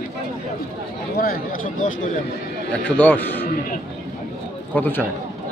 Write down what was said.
110 কইলাম। 110। কত চায়?